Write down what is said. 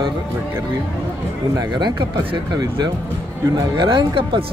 A requerir una gran capacidad de cabildeo y una gran capacidad.